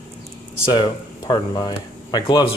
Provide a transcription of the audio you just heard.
So, pardon my gloves.